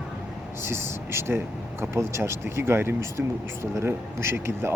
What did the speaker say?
Siz işte kapalı çarşıdaki gayrimüslim ustaları bu şekilde.